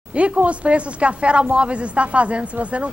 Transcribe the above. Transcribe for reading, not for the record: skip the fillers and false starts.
E com os preços que a Fera Móveis está fazendo, se você não